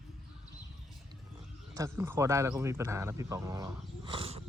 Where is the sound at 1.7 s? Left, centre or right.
Centre.